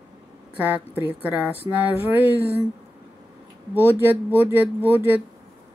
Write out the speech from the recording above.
Как прекрасна жизнь. Будет, будет, будет.